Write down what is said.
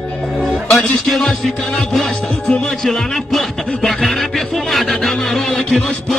Antes que nós fica na bosta, fumante lá na porta, com a cara perfumada da marola que nós porta.